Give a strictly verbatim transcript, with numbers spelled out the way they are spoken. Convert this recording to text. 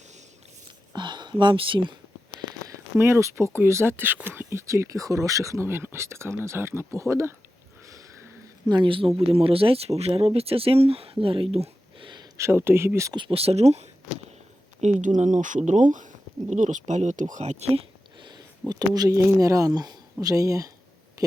Вам всім миру, спокою, затишку і тільки хороших новин. Ось така у нас гарна погода. На ніч знов буде морозець, бо вже робиться зимно. Зараз йду ще той гібіскус посаджу і йду на ношу дров, буду розпалювати в хаті, бо то вже є й не рано, вже є.